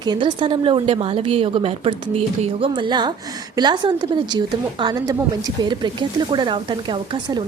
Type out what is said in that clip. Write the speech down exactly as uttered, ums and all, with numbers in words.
కేంద్ర స్థానంలో ఉండే మాలవీయ యోగం ఏర్పడుతుంది. ఈ యొక్క యోగం వల్ల విలాసవంతమైన జీవితము, ఆనందము, మంచి పేరు ప్రఖ్యాతులు కూడా రావడానికి అవకాశాలు.